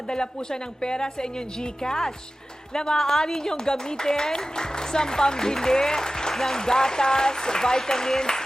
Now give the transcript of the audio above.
Dala po siya ng pera sa inyong GCash na maaari niyong gamitin sa pambili ng gatas, vitamins.